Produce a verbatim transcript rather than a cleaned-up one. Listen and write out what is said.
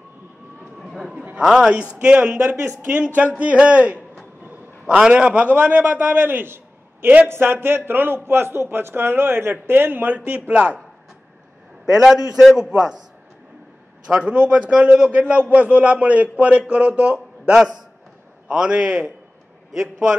हाँ, इसके अंदर भी સ્કીમ ચલતી હૈ. અને આ ભગવાને બતાવેલી છે. એક સાથે ત્રણ ઉપવાસનું પચકાણ લો એટલે ટેન મલ્ટીપ્લાય. પહેલા દિવસે એક ઉપવાસ, છઠનું પચકાણ લો તો કેટલા ઉપવાસનો લાભ મળે? એક પર એક કરો તો દસ, અને એક પર.